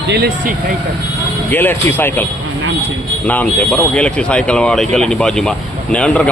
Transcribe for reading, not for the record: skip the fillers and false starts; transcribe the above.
Galaxy cycle. Galaxy cycle. હા, નામ છે. નામ છે, બરોબર. ગેલેક્સી સાયકલ વાળી ગલીની બાજુમાં ને અંડર.